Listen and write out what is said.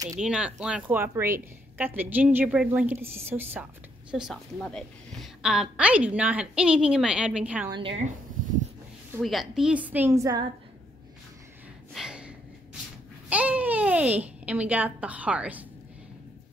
They do not want to cooperate. Got the gingerbread blanket. This is so soft. So soft. Love it. I do not have anything in my advent calendar. We got these things up. Hey! And we got the hearth.